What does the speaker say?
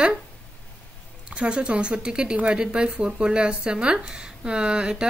664কে divided by 4 করলে আসছে আমার এটা।